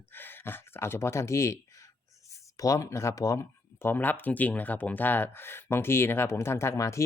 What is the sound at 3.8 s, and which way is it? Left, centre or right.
Speech, left.